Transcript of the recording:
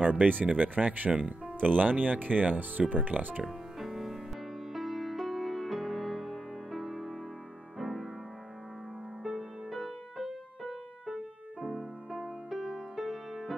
Our basin of attraction, the Laniakea supercluster.